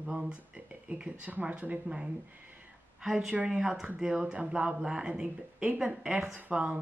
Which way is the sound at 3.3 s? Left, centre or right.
Right.